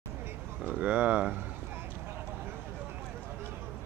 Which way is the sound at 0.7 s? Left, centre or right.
Right.